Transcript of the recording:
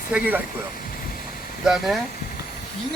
세 개가 있고요. 그 다음에.